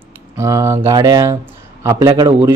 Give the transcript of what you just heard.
गाड्या आपल्याकडं.